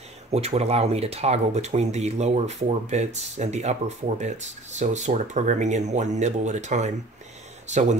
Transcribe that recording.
which would allow me to toggle between the lower 4 bits and the upper 4 bits, so sort of programming in one nibble at a time. So when